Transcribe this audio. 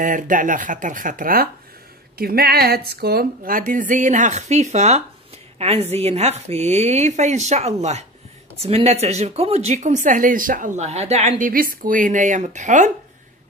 باردة على خاطر خاطره. كيف ما عاهدتكم غادي نزينها خفيفة، غنزينها خفيفة ان شاء الله. نتمنى تعجبكم وتجيكم سهلة ان شاء الله. هذا عندي بسكوي هنايا مطحون.